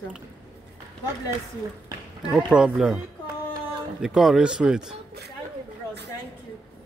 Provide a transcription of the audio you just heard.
God bless you. No problem. The corn really sweet. Thank you, bros. Thank you.